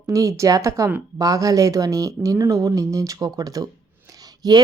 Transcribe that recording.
నీ జాతకం బాగాలేదు అని నిన్ను నువ్వు నిందించుకోకూడదు. ఏ